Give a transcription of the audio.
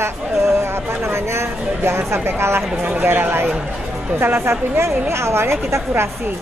Apa namanya, jangan sampai kalah dengan negara lain. Salah satunya ini awalnya kita kurasi.